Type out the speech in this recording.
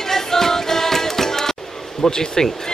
What do you think?